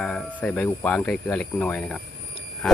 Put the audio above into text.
ใส่ใบหูกวางใส่เกลือเล็กน้อยนะครับ